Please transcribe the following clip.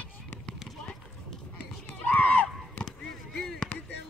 Get it, get that.